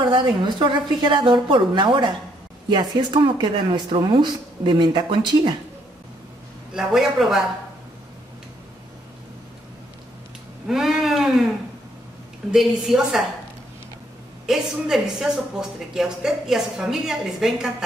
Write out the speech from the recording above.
Guardar en nuestro refrigerador por una hora. Y así es como queda nuestro mousse de menta con chía. La voy a probar. ¡Deliciosa! Es un delicioso postre que a usted y a su familia les va a encantar.